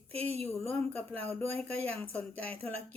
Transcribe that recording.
ที่อยู่ร่วมกับเราด้วยก็ยังสนใจธุรกิจ